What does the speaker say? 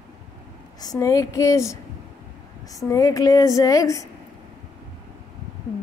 Snake lays eggs.